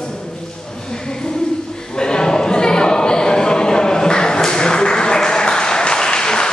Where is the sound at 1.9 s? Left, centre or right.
Centre.